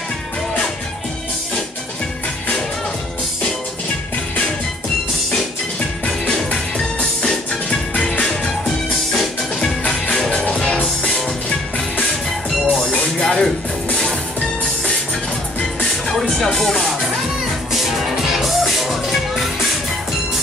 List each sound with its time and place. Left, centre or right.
6.0 s music: centre
10.1 s music: centre
10.4 s music: left
12.6 s music: left
13.0 s music: centre
15.8 s music: centre
18.3 s music: centre